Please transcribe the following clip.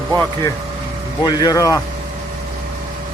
Баки, бойлера.